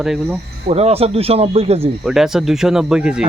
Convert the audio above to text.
এগুলো? ওটা আছে 290 কেজি। ওটা আছে 290 কেজি।